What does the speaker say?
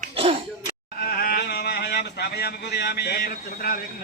స్థాపయామి పూజయామి.